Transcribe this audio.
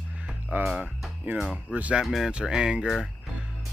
You know, resentments or anger.